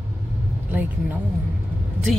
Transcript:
Like, no. Do